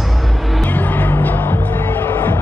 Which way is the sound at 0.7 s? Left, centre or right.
Left.